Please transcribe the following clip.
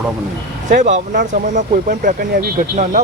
સાહેબ, આવનાર સમયમાં કોઈ પણ પ્રકારની આવી ઘટના ન